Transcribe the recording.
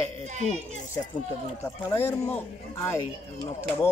Tu sei appunto venuto a Palermo, hai un'altra volta.